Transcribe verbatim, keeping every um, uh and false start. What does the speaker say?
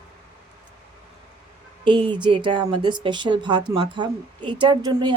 এই যে এটা আমাদের স্পেশাল ভাত মাখা, এইটার জন্যই।